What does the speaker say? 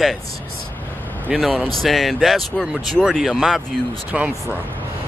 Texas. You know what I'm saying? That's where majority of my views come from.